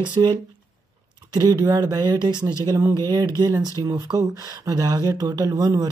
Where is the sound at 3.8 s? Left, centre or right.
Right.